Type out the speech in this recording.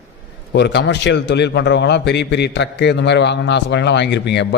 ஒரு கமர்ஷியல் தொழில் பண்ணுறவங்களாம் பெரிய பெரிய ட்ரக்கு இந்த மாதிரி வாங்கணும்னு ஆசைப்படுறவங்களாம் வாங்கியிருப்பீங்க.